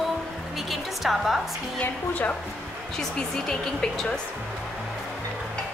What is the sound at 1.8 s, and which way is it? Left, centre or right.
Speech, left.